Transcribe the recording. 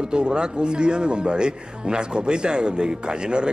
Urraco un día me compraré una escopeta de cañones.